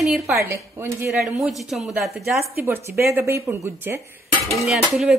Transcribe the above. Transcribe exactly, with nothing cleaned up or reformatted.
ನೀರ್ ಪಾಡ್ಲೆ ಒಂಜಿ ಎರಡು ಮೂಜಿ ಚೊಂಬುದಾತು, ಜಾಸ್ತಿ ಬೊಡ್ಚಿ, ಬೇಗ ಬೇಯ್ಪುಂಡು ಗುಜ್ಜೆ. ಇನ್ನು ತುಳುವೆ.